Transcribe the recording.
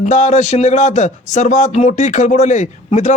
खासदार शिंदेगटात सर्वात मोठी खळबळ उडाली. मित्रांनो.